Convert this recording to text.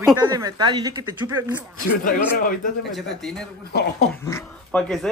De metal, dile que te chupe. Yo traigo rebabitas de metal. Échate tiner, güey. Pa' que se.